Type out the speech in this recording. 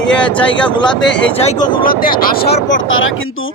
জায়গাগুলাতে। এই জায়গাগুলাতে আসার পর তারা কিন্তু